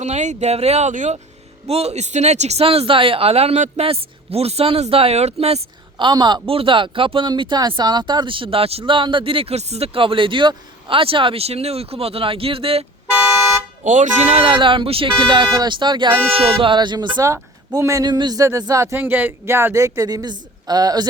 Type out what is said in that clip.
Kornayı devreye alıyor. Bu üstüne çıksanız dahi alarm ötmez, vursanız dahi örtmez. Ama burada kapının bir tanesi anahtar dışında açıldığı anda direkt hırsızlık kabul ediyor. Aç abi, şimdi uyku moduna girdi. Orijinal alarm bu şekilde arkadaşlar gelmiş oldu aracımıza. Bu menümüzde de zaten geldi eklediğimiz özel.